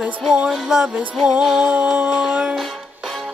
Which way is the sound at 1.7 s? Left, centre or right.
Right.